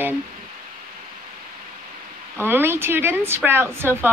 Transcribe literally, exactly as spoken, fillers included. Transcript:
Only two didn't sprout so far.